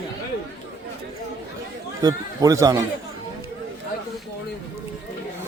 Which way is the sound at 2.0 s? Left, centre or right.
Centre.